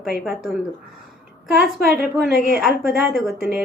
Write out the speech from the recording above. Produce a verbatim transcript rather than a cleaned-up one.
ರೂಪಾಯಿ ಪತ್ತೊಂದು. ಕಾಸು ಪಾಡ್ರೆ ಪೋನಾಗೆ ಅಲ್ಪ ದಾದ ಗೊತ್ತುಂಡೆ.